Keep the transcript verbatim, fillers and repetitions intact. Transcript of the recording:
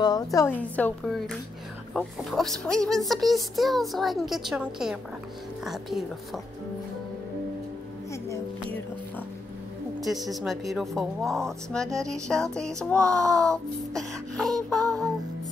Waltz. Oh, he's so pretty. Oh, oh, oh, he wants to be still so I can get you on camera. Ah, beautiful. Hello, beautiful. This is my beautiful Waltz, my Nutty Shelties Waltz. Hi, Waltz.